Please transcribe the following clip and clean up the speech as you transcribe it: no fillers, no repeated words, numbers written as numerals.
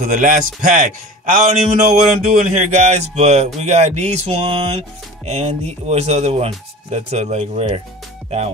To the last pack. I don't even know what I'm doing here, guys, but we got this one and what's the other one? That's like rare. That one.